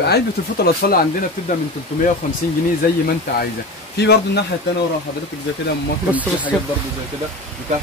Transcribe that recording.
علبة الفوطه الأطفال عندنا بتبدا من 350 جنيه زي ما انت عايزه. في برضو الناحية الثانية ورا حضرتك زي كده ممكن في حاجات برضو زي كده متاحة.